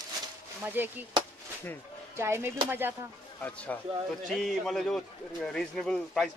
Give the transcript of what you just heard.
मजे की। चाय में भी मजा था। अच्छा, तो टी मतलब जो रीजनेबल प्राइस।